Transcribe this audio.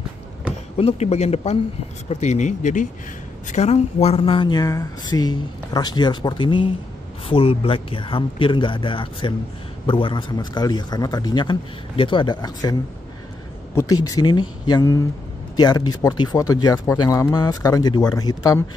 Untuk di bagian depan seperti ini. Jadi sekarang warnanya si Rush GR Sport ini full black ya, hampir nggak ada aksen berwarna sama sekali ya, karena tadinya kan dia tuh ada aksen putih di sini nih yang TRD Sportivo atau GR Sport yang lama, sekarang jadi warna hitam.